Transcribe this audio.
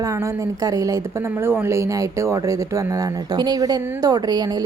ആണോ എന്ന് എനിക്കറിയില്ല. ഇതിപ്പോൾ നമ്മൾ ഓൺലൈനായിട്ട് ഓർഡർ ചെയ്തിട്ട് വന്നതാണ് കേട്ടോ. പിന്നെ ഇവിടെ എന്ത് ഓർഡർ ചെയ്യുകയാണെങ്കിലും.